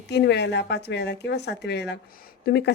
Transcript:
3 वेळेला, 5 वेळेला किंवा 7 वेळेला तुम्ही.